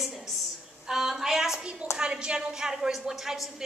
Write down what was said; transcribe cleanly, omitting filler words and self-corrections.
Business. I ask people kind of general categories, what types of